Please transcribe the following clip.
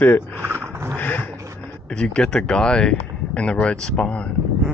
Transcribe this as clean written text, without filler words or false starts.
If you get the guy in the right spot.